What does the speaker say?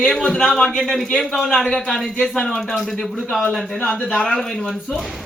ఏమొద్దురా మాకేంటే నీకేం కావాలో అడగక నేను చేస్తాను అంటా ఉంటుంది. ఎప్పుడు కావాలంటేను అంత ధారాళమైన మనసు.